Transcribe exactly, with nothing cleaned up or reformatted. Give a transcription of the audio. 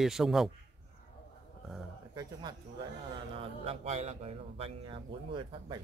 Sông Hồng. À. Cây trước mặt chú đấy là, là đang quay là cái vành bốn mươi phát bảy.